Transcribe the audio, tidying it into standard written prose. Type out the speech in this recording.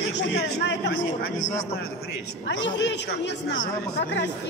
На этом уровне. Они не знают гречку. Они гречку не знают. Как раз.